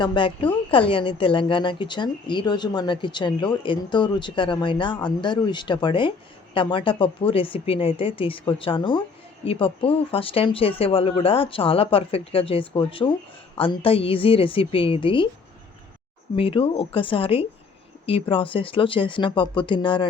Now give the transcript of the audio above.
Welcome back to Kalyani Telangana kitchen. ఈరోజు మన కిచెన్లో ఎంతో రుచికరమైన, అందరూ ఇష్టపడే టమాటా పప్పు రెసిపీని అయితే తీసుకొచ్చాను. ఈ పప్పు ఫస్ట్ టైం చేసే వాళ్ళు కూడా చాలా పర్ఫెక్ట్గా చేసుకోవచ్చు. అంత ఈజీ రెసిపీ ఇది. మీరు ఒక్కసారి ఈ ప్రాసెస్లో చేసిన పప్పు తిన్నారంటే.